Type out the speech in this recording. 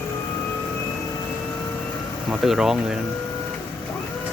มอเตอร์ร้องเลยนั่น